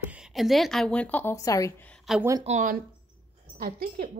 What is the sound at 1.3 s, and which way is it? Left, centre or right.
Speech, left.